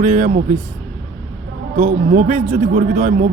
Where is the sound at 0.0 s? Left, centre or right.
Right.